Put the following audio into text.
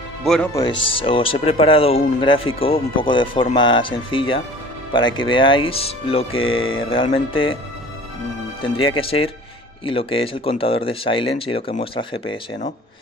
Bueno, pues os he preparado un gráfico un poco de forma sencilla para que veáis lo que realmente tendría que ser y lo que es el contador de Sylenth y lo que muestra el GPS, ¿no?